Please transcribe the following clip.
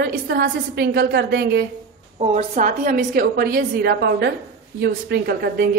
इस तरह से स्प्रिंकल कर देंगे और साथ ही हम इसके ऊपर ये ज़ीरा पाउडर यूँ स्प्रिंकल कर देंगे।